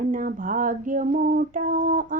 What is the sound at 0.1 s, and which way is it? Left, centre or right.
Female singing, right.